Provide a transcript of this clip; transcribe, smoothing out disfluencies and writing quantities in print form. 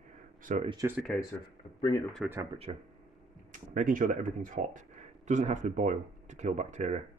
So it's just a case of bringing it up to a temperature, making sure that everything's hot. It doesn't have to boil to kill bacteria.